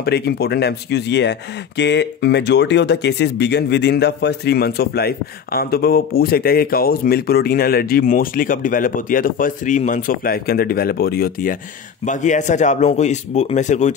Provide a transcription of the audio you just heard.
पर एक important MCQs ये है कि majority of the cases begin within the first 3 months of life। आमतौर पर वो पूछ सकता है कि cow's milk protein allergy mostly कब डेवलप होती है, तो first 3 months of life के अंदर डेवलप हो रही होती है। बाकी ऐसा आप लोगों को इस में से कोई।